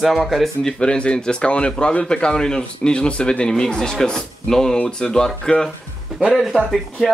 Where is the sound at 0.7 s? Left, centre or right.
Centre.